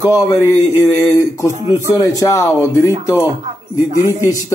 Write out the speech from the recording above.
Recovery, Costituzione ciao, diritti di cittadinanza.